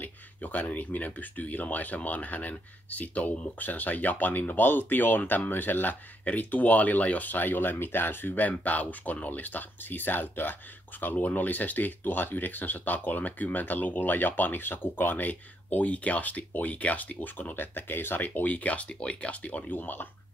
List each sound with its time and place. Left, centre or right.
0.0 s speech: left